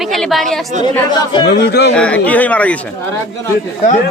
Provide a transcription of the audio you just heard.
খালি বাড়ি আসতো না। হ্যাঁ, কি হয়ে মারা গেছে?